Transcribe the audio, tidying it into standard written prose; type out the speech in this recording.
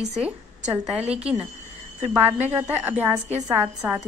से चलता है, लेकिन फिर बाद में क्या होता है, अभ्यास के साथ साथ।